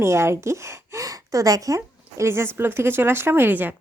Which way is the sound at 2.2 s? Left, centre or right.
Right.